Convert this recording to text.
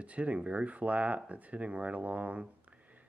It's hitting very flat. It's hitting right along.